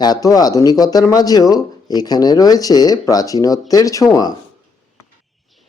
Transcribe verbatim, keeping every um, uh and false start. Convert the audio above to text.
এত আধুনিকতার মাঝেও এখানে রয়েছে প্রাচীনত্বের ছোঁয়া।